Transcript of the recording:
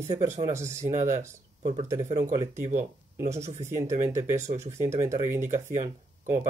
15 personas asesinadas por pertenecer a un colectivo no son suficientemente peso y suficientemente reivindicación como para.